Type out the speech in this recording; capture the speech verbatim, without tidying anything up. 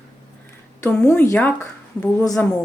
Тому як було замовлено.